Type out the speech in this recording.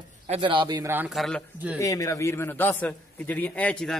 ایدھر آ وی عمران کھرل۔ ایہہ میرا ویر مینوں دس کہ جیہڑیاں ایہہ چیزاں۔